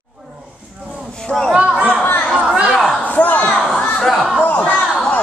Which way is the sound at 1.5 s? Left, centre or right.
Right.